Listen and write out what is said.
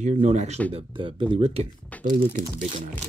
Here, no, actually the Billy Ripken. Billy Ripken's the big one out of here.